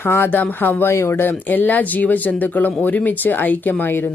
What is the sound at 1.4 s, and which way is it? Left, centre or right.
Speech, left.